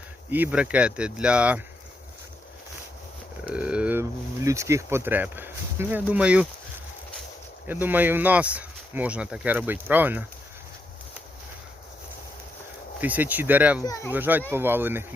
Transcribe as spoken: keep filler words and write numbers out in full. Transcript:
І брикети для е, людських потреб. Ну, я думаю, я думаю, в нас можна таке робити, правильно? Тисячі дерев лежать повалених.